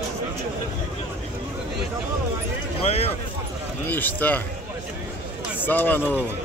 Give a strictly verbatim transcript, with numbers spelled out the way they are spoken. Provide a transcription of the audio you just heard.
Ništa. Savanovo.